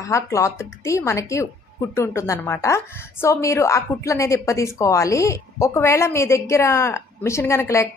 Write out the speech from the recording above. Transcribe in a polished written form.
క్లాత్కి మనకి కుట్టు ఉంటుందన్నమాట. సో మీరు ఆ కుట్లు అనేది ఇప్ప తీసుకోవాలి. ఒకవేళ మీ దగ్గర మిషన్ కనుక.